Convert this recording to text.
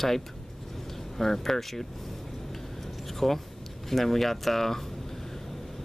Type or parachute. It's cool. And then we got the